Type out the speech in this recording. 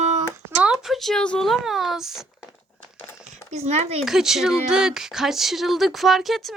Ne yapacağız? Olamaz. Biz neredeyiz bir kere ya? Kaçırıldık. Kaçırıldık, fark etme.